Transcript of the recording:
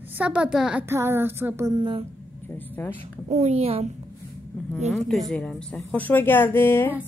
Sabah da ataraq bundan. Gözlə aşkım. Oynayam. Düz eləmisən. Xoşuma gəldi?